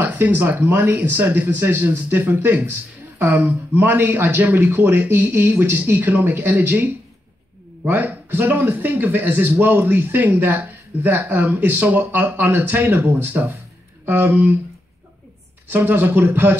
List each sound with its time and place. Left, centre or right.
0.0 s speech: right
15.7 s speech: right